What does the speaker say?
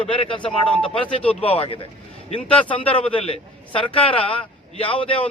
ಬೇರೆ ಕೆಲಸ ಮಾಡುವಂತ ಪರಿಸ್ಥಿತಿ ಉದ್ಭವ ಆಗಿದೆ. ಇಂಥ ಸಂದರ್ಭದಲ್ಲಿ ಸರ್ಕಾರ ಯಾವುದೇ ಒಂದು.